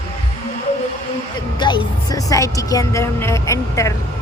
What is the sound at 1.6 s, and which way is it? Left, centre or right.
A woman's voice, centre.